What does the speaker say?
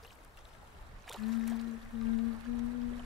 (no speech)